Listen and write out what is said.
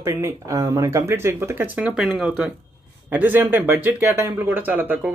Pending మనం complete చేయకపోతే ఖచ్చితంగా పెండింగ్ అవుతాయి. At the same time budget కేటాయింపులు కూడా చాలా తక్కువ.